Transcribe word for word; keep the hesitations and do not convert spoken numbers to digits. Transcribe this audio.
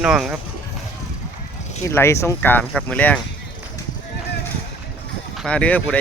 น้องครับ นี่ไหลสงกรานต์ครับมื้อแลง มาเด้อผู้ใด